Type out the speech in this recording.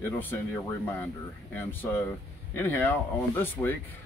It'll send you a reminder. And so anyhow, on this week,